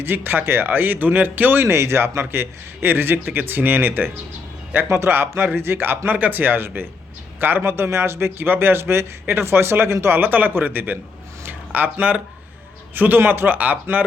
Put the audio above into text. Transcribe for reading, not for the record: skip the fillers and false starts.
রিজিক থাকে, এই দুনিয়ার কেউই নেই যে আপনাকে এই রিজিক থেকে ছিনিয়ে নিতে। একমাত্র আপনার রিজিক আপনার কাছে আসবে। কার মাধ্যমে আসবে, কিভাবে আসবে, এটার ফয়সলা কিন্তু আল্লাহ তাআলা করে দিবেন। আপনার শুধুমাত্র আপনার।